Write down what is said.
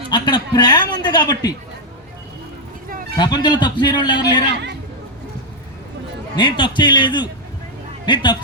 అక్కడ ప్రేమ ఉంది కాబట్టి. ప్రపంచంలో తప్పు చేయని వాళ్ళు ఎవరు లేరా? నేను తప్పు చేయలేదు, నేను తప్పు.